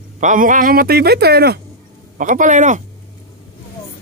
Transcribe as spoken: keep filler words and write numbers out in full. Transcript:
Pa, mukha nga matibay ito eh, no? Makapal eh, no?